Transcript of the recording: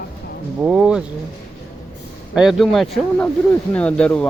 Боже. А я думаю, чого вона в других не одарувала?